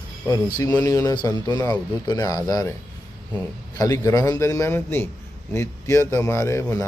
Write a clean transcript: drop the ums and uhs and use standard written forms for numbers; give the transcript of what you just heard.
પણ ઋષિમુનિઓના, સંતોના, અવધૂતોને આધારે ખાલી ગ્રહણ દરમિયાન જ નહીં, નિત્ય તમારે.